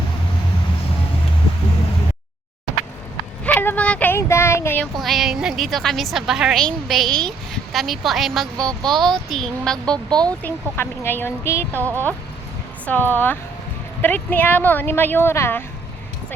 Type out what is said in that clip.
Hello mga kainday! Ngayon po ay nandito kami sa Bahrain Bay. Kami po ay magbo-boating. Magbo-boating po kami ngayon dito. So, treat ni Amo, ni Mayora. So,